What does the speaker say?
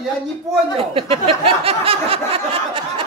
Я не понял.